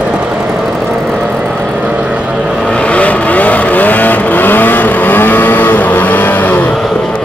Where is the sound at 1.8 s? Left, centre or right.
Right.